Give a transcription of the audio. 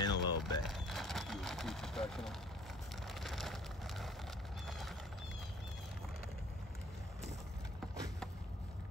In a little bit. You a true professional.